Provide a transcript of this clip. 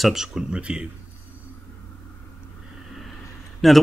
Subsequent review. Now, the